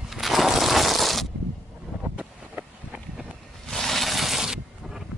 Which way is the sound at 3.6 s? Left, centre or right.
Centre.